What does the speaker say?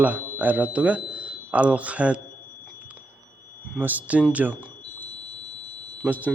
এর অর্থ হবে আল খেত। মস্তিঞ্জক।